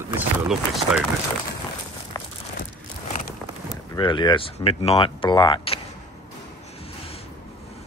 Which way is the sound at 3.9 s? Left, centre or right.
Centre.